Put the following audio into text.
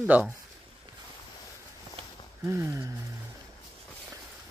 다.